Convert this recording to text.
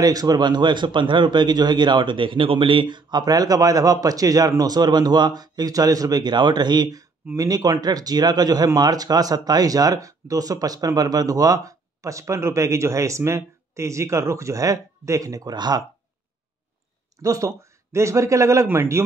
100 पर बंद हुआ, 115 रुपये की जो है गिरावट देखने को मिली। अप्रैल का वायदा भाव 25,900 पर बंद हुआ, 140 रुपये गिरावट रही। मिनी कॉन्ट्रैक्ट जीरा का जो है मार्च का 27,255 पर बंद हुआ, 55 रुपये की जो है इसमें तेजी का रुख जो है देखने को रहा। दोस्तों, देश भर के अलग अलग मंडियों।